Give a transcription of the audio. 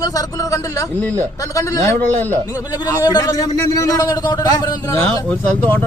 നിങ്ങൾ സർക്കുലർ കണ്ടില്ല? ഇല്ല ഇല്ല. കണ്ടില്ല. ഞാൻ ഇവിടെ ഉള്ളതല്ല. നിങ്ങൾ പിന്നെ നിങ്ങൾ എവിടെ ഉള്ളത്? പിന്നെ എന്തിനാ? നിങ്ങൾ ഇവിടെ വന്നെടുത്ത് ഓട്ടോ എടുക്കാൻ വരുന്നത് എന്തിനാണ്? ഞാൻ ഒരു സ്ഥലത്ത് ഓട്ടോ.